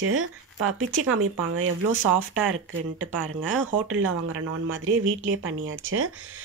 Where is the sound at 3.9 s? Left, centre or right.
Right.